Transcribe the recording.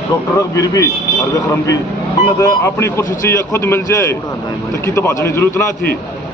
Doctor रघुवीर भी और विक्रम भी, इन्हें तो अपनी कुर्सी चाहिए खुद मिल जाए तो कित भाजने की जरूरत ना थी।